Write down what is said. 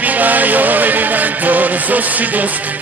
Yo, ancora, so.